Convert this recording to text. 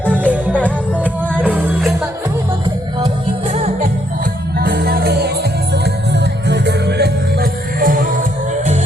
เป็นตามวนบังไฟบ่ขึ้นเขายังพากันมวนตาเดใส่สวนสวน